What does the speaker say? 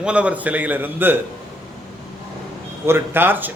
மூலவர் சிலையிலிருந்து ஒரு டார்ச்.